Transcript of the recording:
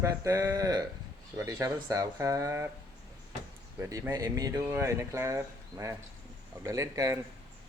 บัตเตอร์สวัสดีเช้าวันเสาร์ครับ สวัสดีแม่เอมี่ด้วยนะครับ มา ออกเดินเล่นกัน